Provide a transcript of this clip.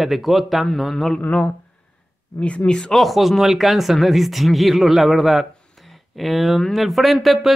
De Gotham, no, no, no. Mis ojos no alcanzan a distinguirlo, la verdad. En el frente, pues.